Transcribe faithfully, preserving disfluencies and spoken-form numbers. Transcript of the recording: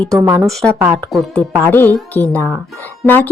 মানুষরা পাঠ করতে পারে কি না, নাকি।